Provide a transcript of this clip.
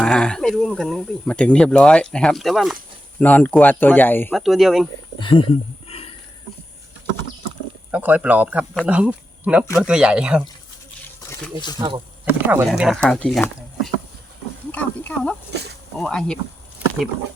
มา ไม่รู้เหมือนกันนะพี่ มาถึงเรียบร้อยนะครับ แต่ว่า นอนกลัวตัวใหญ่ มาตัวเดียวเอง ต้องคอยปลอบครับเพราะน้องน้องกลัวตัวใหญ่ครับ กินข้าวก่อน กินข้าวก่อนนะพี่นะ หาข้าวกินกัน กินข้าวกินข้าวเนาะโอ้ไอเห็บเห็บ